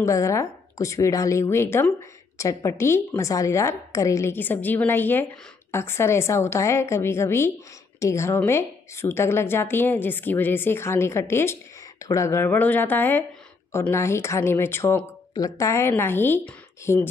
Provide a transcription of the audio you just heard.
वगैरह कुछ भी डाले हुए एकदम चटपटी मसालेदार करेले की सब्ज़ी बनाई है। अक्सर ऐसा होता है कभी कभी कि घरों में सूतक लग जाती है, जिसकी वजह से खाने का टेस्ट थोड़ा गड़बड़ हो जाता है और ना ही खाने में छौंक लगता है, ना ही हींग।